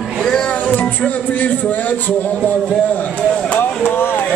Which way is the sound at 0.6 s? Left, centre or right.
Left.